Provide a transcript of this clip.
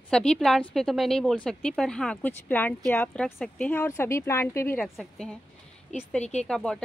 सभी प्लांट्स पे तो मैं नहीं बोल सकती, पर हाँ कुछ प्लांट पे आप रख सकते हैं और सभी प्लांट पे भी रख सकते हैं। इस तरीके का बॉटल।